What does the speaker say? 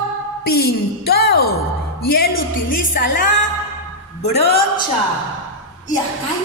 Pintor. Y él utiliza la brocha. Y acá hay